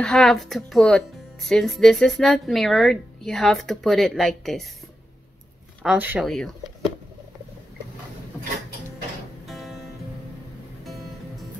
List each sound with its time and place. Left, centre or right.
0.0 s a woman's voice: centre
5.8 s a woman's voice: centre
9.5 s music: centre